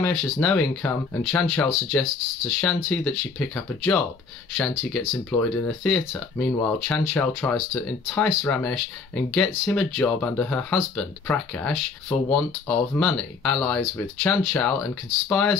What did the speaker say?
Ramesh has no income and Chanchal suggests to Shanti that she pick up a job. Shanti gets employed in a theatre. Meanwhile, Chanchal tries to entice Ramesh and gets him a job under her husband, Prakash, for want of money. Allies with Chanchal and conspires